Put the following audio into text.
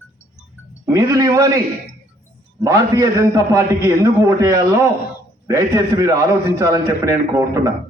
నిధులు ఇవ్వని భారతీయ జనతా పార్టీకి ఎందుకు ఓటేయాలో దయచేసి మీరు ఆలోచించాలని చెప్పి నేను కోరుతున్నా.